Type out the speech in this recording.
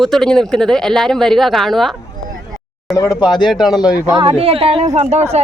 പൂത്തൊളിഞ്ഞു നിൽക്കുന്നത്. എല്ലാവരും വരിക, കാണുക. വിളവെടുപ്പ് ആദ്യമായിട്ടാണല്ലോ ഈ ഫാമിൽ. ആദ്യമായിട്ടാണ്, സന്തോഷം.